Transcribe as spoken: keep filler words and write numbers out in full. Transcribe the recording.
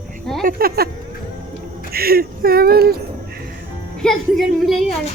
হ্যাঁ, দুজন মিলেই।